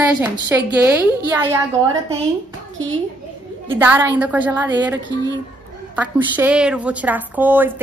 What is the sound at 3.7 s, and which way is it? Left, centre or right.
A woman's voice, centre.